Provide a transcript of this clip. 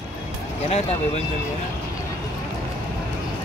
કેના હતા ભાઈબંધ?